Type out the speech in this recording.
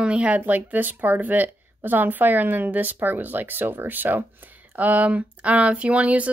Only had like this part of it was on fire, and then this part was like silver. So I don't know if you want to use